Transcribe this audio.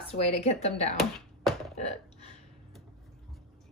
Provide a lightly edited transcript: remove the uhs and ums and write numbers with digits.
Way to get them down.